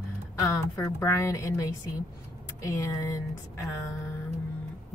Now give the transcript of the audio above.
For Brian and Macy. And